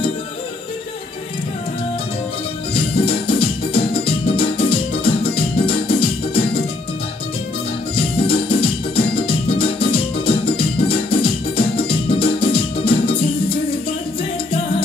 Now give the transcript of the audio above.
(no speech)